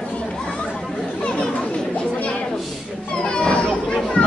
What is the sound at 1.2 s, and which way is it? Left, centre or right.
Chatter, left.